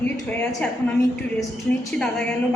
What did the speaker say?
Complete হয়ে গেছে, এখন আমি একটু রেস্ট নিচ্ছি। দাদা গেল।